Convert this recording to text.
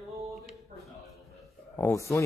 어우, 소니.